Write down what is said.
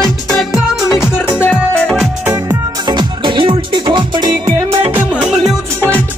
पे काम नहीं करते। घनी उल्टी खोपड़ी के मैडम हम न्यूज पॉइंट।